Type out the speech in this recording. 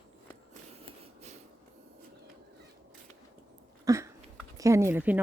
แค่นี้แหละพี่น้อง